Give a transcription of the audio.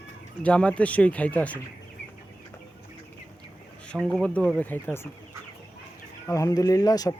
জামাতের সই খাইতেছে, সংঘবদ্ধভাবে খাইতেছে। আলহামদুলিল্লাহ সব।